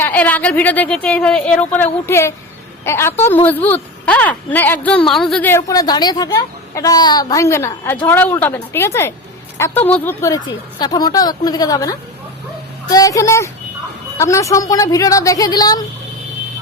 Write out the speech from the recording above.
এর আগের ভিডিও দেখেছি, এইভাবে এর উপরে উঠে এত মজবুত, হ্যাঁ, মানে একজন মানুষ যদি এর উপরে দাঁড়িয়ে থাকে এটা ভাঙবে না আর ঝড়ে উল্টাবে না, ঠিক আছে? এত মজবুত করেছি কাঠামোটা, কোনো দিকে যাবে না। তো এখানে আপনার সম্পূর্ণ ভিডিওটা দেখে দিলাম।